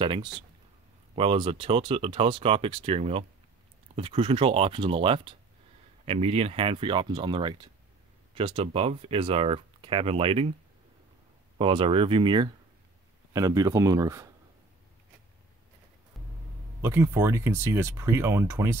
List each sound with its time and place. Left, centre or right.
0.0 s speech: centre
11.5 s speech: right
16.8 s speech: centre